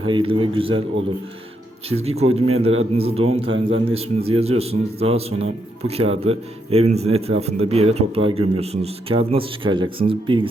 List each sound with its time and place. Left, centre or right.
0.0 s a man's voice: right
1.9 s a man's voice: right